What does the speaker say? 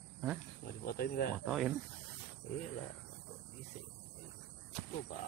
Hah? Mau difotoin nggak? Fotoin. Iya lah. Isi. Lupa.